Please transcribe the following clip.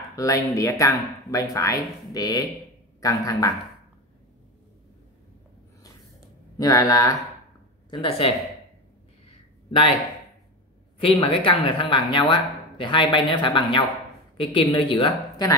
Lên đĩa cân bên phải để cân thăng bằng. Như vậy là chúng ta xem đây, khi mà cái cân này thăng bằng nhau á thì hai bên nó phải bằng nhau, cái kim ở giữa cái này.